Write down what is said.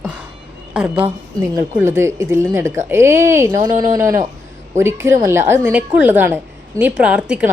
അർബ, നിങ്ങൾക്കുള്ളത് ഇതിൽ നിന്നെടുക്കാം. ഏയ് no no no no no, ഒരിക്കലുമല്ല, അത് നിനക്കുള്ളതാണ്. നീ പ്രാർത്ഥിക്കണം.